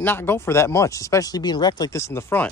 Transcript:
Not go for that much, especially being wrecked like this in the front.